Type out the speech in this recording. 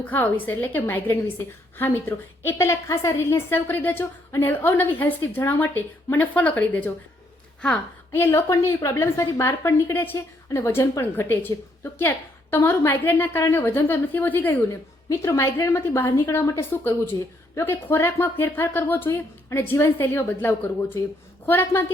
દુખાવા વિશે, એટલે કે માઇગ્રેન વિશે. હા મિત્રો, એ પહેલાં ખાસ આ રીલને સેવ કરી દેજો અને અવનવી હેલ્થ ટીપ જણાવવા માટે મને ફોલો કરી દેજો. હા, અહીંયા લોકોની પ્રોબ્લેમ્સમાંથી બહાર પણ નીકળે છે અને વજન પણ ઘટે છે. તો ક્યાંક તમારું માઇગ્રેનના કારણે વજન તો નથી વધી ગયું ને? મિત્રો, માઇગ્રેનમાંથી બહાર નીકળવા માટે શું કરવું જોઈએ? તો કે ખોરાકમાં ફેરફાર કરવો જોઈએ અને જીવનશૈલીમાં બદલાવ કરવો જોઈએ. ખોરાકમાં.